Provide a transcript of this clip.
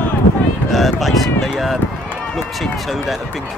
Basically looked into that have been.